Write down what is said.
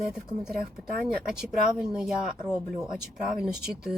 В коментарях питання, а чи правильно я роблю, а чи правильно щитую.